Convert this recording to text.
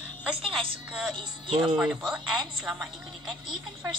First thing I suka is dia affordable and selamat digunakan even for